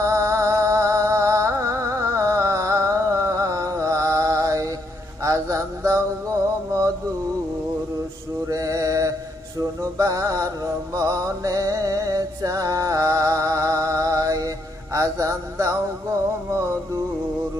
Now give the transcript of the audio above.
আজান দাও গো মধুর সুরে, শুনবার মনে চাই। আজান দাও গো মধুর।